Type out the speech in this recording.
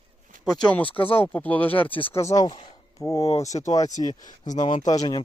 По цьому сказав, по плодожерці сказав, по ситуації з навантаженням.